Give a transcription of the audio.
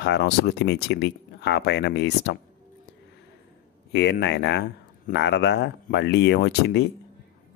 శృతి మించింది. ఆ పైన మీ ఇష్టం. ఏం నాయనా నారదా, మళ్ళీ ఏమొచ్చింది?